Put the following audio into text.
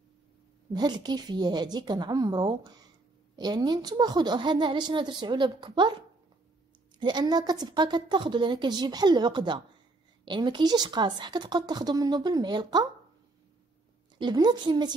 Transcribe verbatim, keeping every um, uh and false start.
بهاد الكيفية هادي كنعمرو. يعني نتوما خذوا هذا، علاش أنا درت علب كبر؟ لأن كتبقى كتاخذوا، لأن كتجي بحال العقدة، يعني ما كيجيش قاصح، كتبقاو تاخذوا منه بالمعلقه. البنات اللي ما.